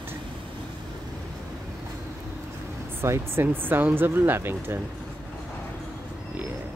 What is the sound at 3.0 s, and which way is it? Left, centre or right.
Speech, right.